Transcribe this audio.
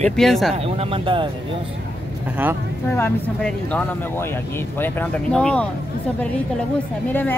¿Qué piensa? Es una mandada de Dios. Ajá. Se va mi sombrerito. No, no me voy aquí. Estoy esperando a mi novio. No, mi sombrerito le gusta. Míreme.